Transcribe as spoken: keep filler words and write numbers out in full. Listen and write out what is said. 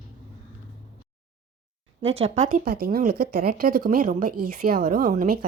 இந்த சப்பாத்தி பார்த்திங்கன்னா உங்களுக்கு திரட்டுறதுக்குமே ரொம்ப ஈஸியாக வரும். ஒன்றுமே.